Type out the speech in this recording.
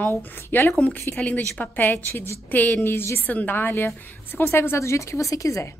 E olha como que fica linda de papete, de tênis, de sandália. Você consegue usar do jeito que você quiser.